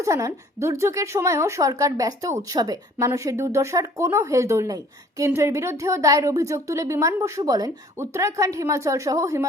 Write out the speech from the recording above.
জানান, দুর্যোগের সময়ও সরকার ব্যস্ত উৎসবে, মানুষের দুর্দশার কোনো হেলদোল নেই। কেন্দ্রের বিরুদ্ধেও দায়ের অভিযোগ তুলে বিমান বসু বলেন, উত্তরাখণ্ড, হিমাচল সহ।